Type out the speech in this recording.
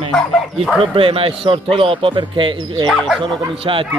Il problema è sorto dopo perché sono cominciati